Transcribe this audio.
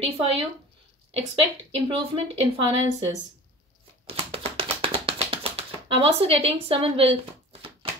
For you. Expect improvement in finances. I'm also getting someone will